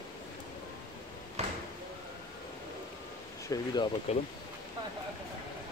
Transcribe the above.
Şöyle bir daha bakalım.